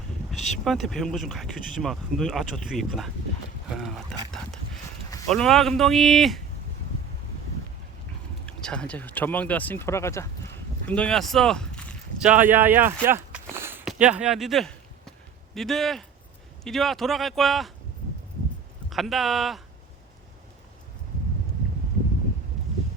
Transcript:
신바한테 배운 거 좀 가르쳐주지 마. 금동이. 아, 저 뒤에 있구나. 아, 왔다 왔다 왔다. 얼른 와, 금동이. 자, 이제 전망대 왔으니 돌아가자. 금동이 왔어. 자, 야, 야, 야, 야, 야, 니들 이리 와. 돌아갈 거야. 간다.